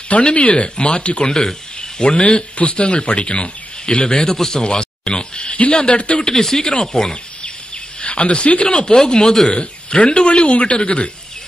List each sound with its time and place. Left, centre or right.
0.1 s a man's voice: left
6.2 s speech: centre
7.0 s a sound: centre
8.0 s a man's voice: left
9.5 s a man's voice: left